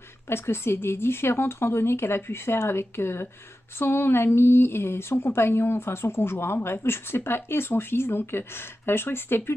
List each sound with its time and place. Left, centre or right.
0.3 s speech: left